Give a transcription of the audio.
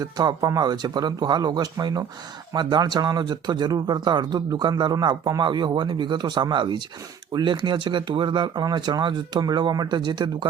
જથ્થો આપવામાં આવે છે, પરંતુ હાલ ઓગસ્ટ મહિનામાં દાળ ચણાનો જથ્થો જરૂર કરતાં અડધો જ દુકાનદારોને આપવામાં આવ્યો હોવાની વિગતો સામે આવી છે. ઉલ્લેખનીય છે કે તુવેર દાળ અને ચણાનો જથ્થો મેળવવા માટે જે તે દુકાન.